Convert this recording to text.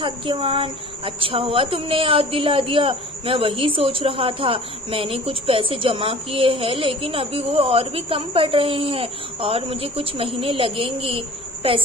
भाग्यवान, अच्छा हुआ तुमने याद दिला दिया, मैं वही सोच रहा था। मैंने कुछ पैसे जमा किए हैं, लेकिन अभी वो और भी कम पड़ रहे हैं और मुझे कुछ महीने लगेंगी। पैसे।